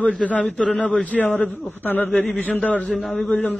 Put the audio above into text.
বলতেছে আমি তোরে না বলছি আমার থানার ভেরিফিকেশন দেওয়ার জন্য। আমি বললাম।